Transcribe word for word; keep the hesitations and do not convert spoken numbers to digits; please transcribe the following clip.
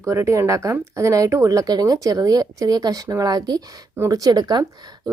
ഉരുട്ടി ഉണ്ടാക്കാം. അതിനായിട്ട് ഉരുളക്കിഴങ്ങ് ചെറിയ ചെറിയ കഷ്ണങ്ങളാക്കി മുറിച്ചെടുക്കാം.